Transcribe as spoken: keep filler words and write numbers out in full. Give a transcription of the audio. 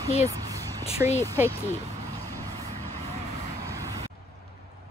He is tree picky.